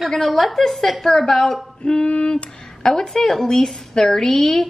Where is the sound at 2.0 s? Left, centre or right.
Left.